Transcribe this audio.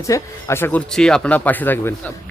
আশা করছি আপনারা পাশে থাকবেন।